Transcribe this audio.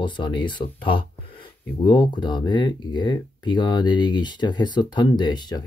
버스 안에 있었다 이고요. 그 다음에 이게 비가 내리기 시작했었단데.